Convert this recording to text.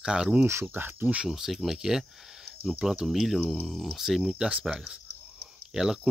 Caruncho, cartucho, não sei como é que é. Não planto milho, não sei muito das pragas. Ela